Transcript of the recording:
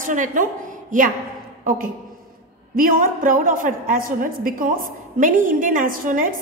Astronaut, no? Yeah. Okay. We are proud of our astronauts because many Indian astronauts